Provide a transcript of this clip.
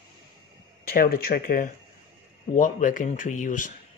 Tell the tracker what we're going to use.